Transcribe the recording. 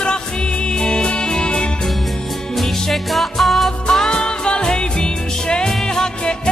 דרכים. מי שכאב אבל הבין שהכאב.